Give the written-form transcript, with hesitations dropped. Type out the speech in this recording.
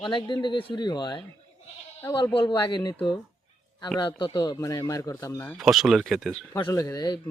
অনেক দিন থেকে চুরি হয়, অল্প অল্প আগে নিত, আমরা তত মানে মার করতাম না। ফসলের ক্ষেত্রে। ফসলের ক্ষেত্রে। এই।